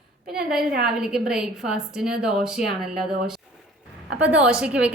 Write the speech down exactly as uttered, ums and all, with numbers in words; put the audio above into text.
പിന്നെ എന്തായാലും രാവിലേക്ക് ബ്രേക്ക്ഫാസ്റ്റിന് ദോശയാണല്ലോ, ദോശ. അപ്പോൾ ദോശയ്ക്ക് വെക്കാൻ.